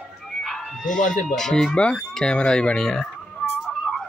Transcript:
ठीक बा, कैमरा भी बढ़िया है।